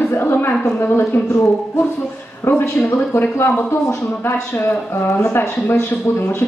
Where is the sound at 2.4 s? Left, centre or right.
Left.